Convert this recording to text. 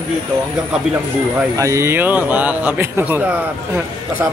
Dito hanggang kabilang buhay. Ayun, mga kabi. Basta kasama.